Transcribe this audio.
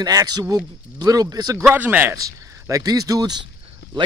An actual little, it's a grudge match. Like these dudes, like.